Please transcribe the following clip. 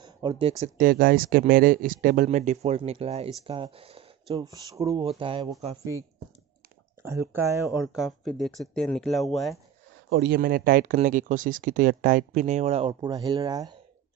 और देख सकते हैं गाइस के मेरे इस टेबल में डिफ़ॉल्ट निकला है। इसका जो स्क्रू होता है वो काफ़ी हल्का है और काफ़ी देख सकते हैं निकला हुआ है। और ये मैंने टाइट करने की कोशिश की तो ये टाइट भी नहीं हो रहा और पूरा हिल रहा है।